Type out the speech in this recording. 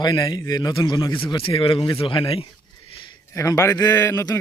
হয় নাই যে নতুন কোনো কিছু করছি, ওরকম কিছু হয় নাই। এখন বাড়িতে নতুন।